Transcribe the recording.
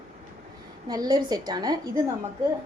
നല്ലൊരു സെറ്റാണ് ഇത്. നമുക്ക്.